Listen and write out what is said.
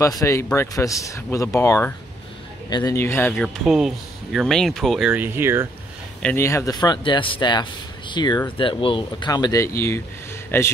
Buffet breakfast with a bar, and then you have your pool, your main pool area here, and you have the front desk staff here that will accommodate you as